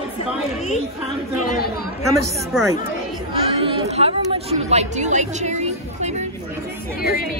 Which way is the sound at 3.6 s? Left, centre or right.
Centre.